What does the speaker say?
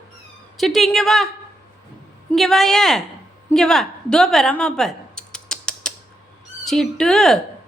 சிட்டு இங்கே வா, இங்கே வா, ஏன் இங்கே வா. தோ பார், அம்மா பார். சிட்டு.